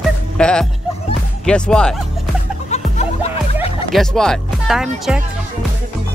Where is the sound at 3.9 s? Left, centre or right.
Centre.